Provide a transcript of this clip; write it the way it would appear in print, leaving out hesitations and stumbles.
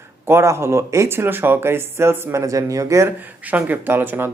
করা হলো। এই ছিল সহকারী সেলস ম্যানেজার নিয়োগের সংক্ষিপ্ত আলোচনা।